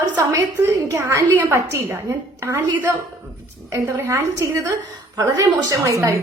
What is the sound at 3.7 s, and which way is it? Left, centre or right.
A woman's voice, right.